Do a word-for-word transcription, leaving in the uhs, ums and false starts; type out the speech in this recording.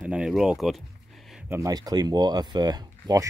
And then it's all good. We have nice clean water for washing.